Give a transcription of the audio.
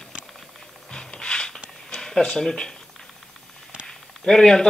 Tässä nyt perjantai.